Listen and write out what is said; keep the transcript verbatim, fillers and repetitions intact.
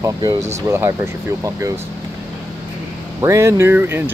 Pump goes. This is where the high pressure fuel pump goes. Brand new engine.